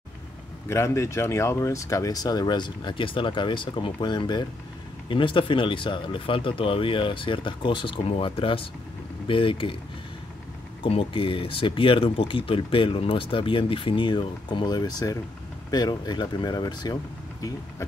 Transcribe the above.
Grande Johnny Alvarez, cabeza de resin. Aquí está la cabeza, como pueden ver, y no está finalizada. Le falta todavía ciertas cosas, como atrás ve de que como que se pierde un poquito el pelo, no está bien definido como debe ser, pero es la primera versión y aquí.